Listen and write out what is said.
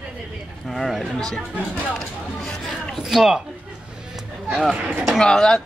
All right, let me see. Oh. Oh, that.